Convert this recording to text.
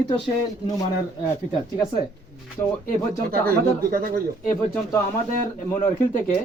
তো সে নুমানের পিতা, ঠিক আছে। তো এ পর্যন্ত আমাদের মনোয়ারখিল থেকে।